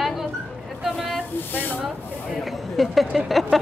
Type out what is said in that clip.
Esto no es, bueno, vamos.